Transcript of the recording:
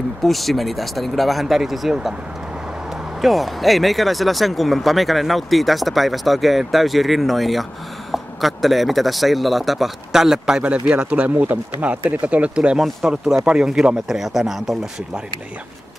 Pussi meni tästä, niin kyllä vähän tärisi siltä. Mutta joo, ei meikäläisellä sen kummempaa. Meikäläinen nauttii tästä päivästä oikein täysin rinnoin ja kattelee, mitä tässä illalla tapahtuu. Tälle päivälle vielä tulee muuta, mutta mä ajattelin, että tolle tulee paljon kilometrejä tänään tolle fillarille. Ja